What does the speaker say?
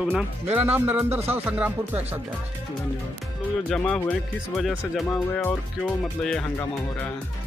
नाम? मेरा नाम नरेंद्र साहब, संग्रामपुर पैक्स अध्यक्ष। धन्यवाद। लोग जो जमा हुए हैं, किस वजह से जमा हुए हैं और क्यों मतलब ये हंगामा हो रहा है?